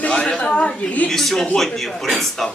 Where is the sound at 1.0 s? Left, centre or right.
Centre.